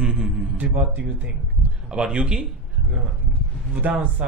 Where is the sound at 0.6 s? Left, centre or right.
Right.